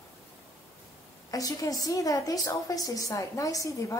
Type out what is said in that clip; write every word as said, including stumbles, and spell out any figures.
As you can see that this office is like nicely divided.